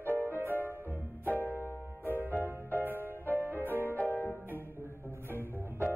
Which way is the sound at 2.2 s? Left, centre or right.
Right.